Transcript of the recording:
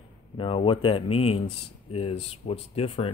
Now what that means is what's different.